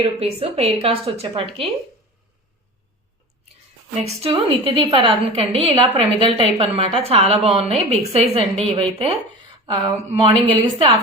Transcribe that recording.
Rupees pair cost వచ్చేపాటికి. Next నిత్య దీపారాధనకండి. ఇలా ప్రమిదల టైప్ అనమాట. చాలా బాగున్నాయి. బిగ్ సైజ్ అండి ఇవైతే. మార్నింగ్ వెలిగిస్తే.